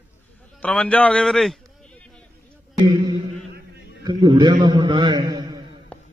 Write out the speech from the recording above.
53 ہو گئے ویرے۔ کھنگوڑیاں دا منڈا ہے۔